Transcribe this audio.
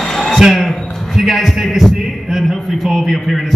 So if you guys take a seat, and hopefully Paul will be up here in a